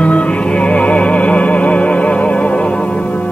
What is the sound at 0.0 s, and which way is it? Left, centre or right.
Music, left.